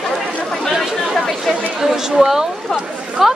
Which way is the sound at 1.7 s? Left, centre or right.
Centre.